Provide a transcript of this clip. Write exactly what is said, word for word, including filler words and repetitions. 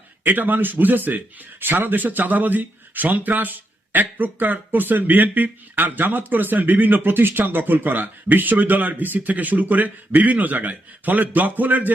এটা মানুষ বুঝেছে। সারা দেশে চাঁদাবাজি, সন্ত্রাস এক প্রকার করছেন বিএনপি, আর জামাত করেছেন বিভিন্ন প্রতিষ্ঠান দখল করা, বিশ্ববিদ্যালয়ের ভিসি থেকে শুরু করে বিভিন্ন জায়গায়। ফলে দখলের যে